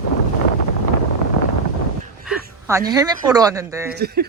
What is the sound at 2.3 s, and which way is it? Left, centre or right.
Speech, centre.